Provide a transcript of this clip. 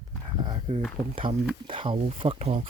คือผมทำเถาฟักทอง